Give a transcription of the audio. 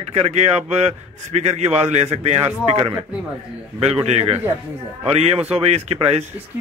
करके आप स्पीकर की आवाज ले सकते हैं हर स्पीकर में। अपनी मर्जी है। बिल्कुल ठीक है। और ये मुस्तफ़ा भाई इसकी प्राइस? इसकी।